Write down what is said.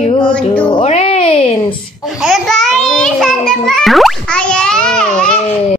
You do orange. Orange.